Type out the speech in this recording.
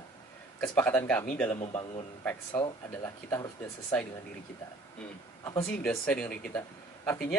Kesepakatan kami dalam membangun Paxel adalah kita harus sudah selesai dengan diri kita. Apa sih udah selesai dengan diri kita? Artinya